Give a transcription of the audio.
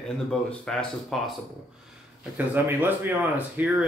In the boat as fast as possible. Because, I mean, let's be honest, here